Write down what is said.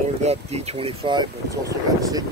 Loaded up D25, but it's also got sitting.